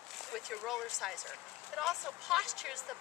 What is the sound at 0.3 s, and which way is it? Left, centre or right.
Speech, centre.